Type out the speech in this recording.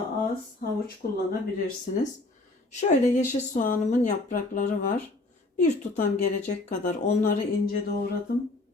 Az havuç kullanabilirsiniz. Şöyle yeşil soğanımın yaprakları var. Bir tutam gelecek kadar onları ince doğradım.